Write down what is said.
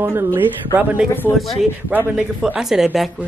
On the lid, rob a nigga for a shit, rob a nigga for, I said that backwards.